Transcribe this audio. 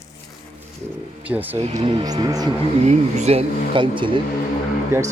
Piyasaya girmeyi düşünüyoruz. Çünkü ürün güzel, kaliteli.